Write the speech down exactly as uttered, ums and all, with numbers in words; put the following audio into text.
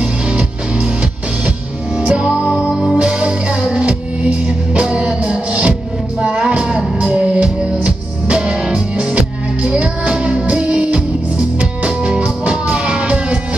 Don't look at me when I chew my nails. Just let me snack in peace. I wanna.